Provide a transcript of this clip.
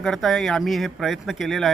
करता आम्ही हे प्रयत्न केलेला आहे.